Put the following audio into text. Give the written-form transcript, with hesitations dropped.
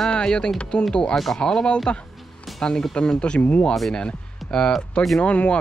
Tää jotenkin tuntuu aika halvalta. Tää on niinku tämmönen tosi muovinen. Toikin on.